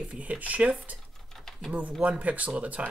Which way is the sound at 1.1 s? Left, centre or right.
Centre.